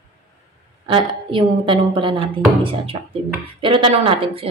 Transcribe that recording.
Yung tanong pala natin, hindi sa attractive na. Pero tanong natin kung